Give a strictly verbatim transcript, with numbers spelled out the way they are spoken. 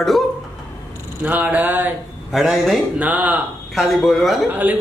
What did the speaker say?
અડું? ના અડાય. અડાય નહીં? ના. ખાલી બોલવાનું. ખાલી.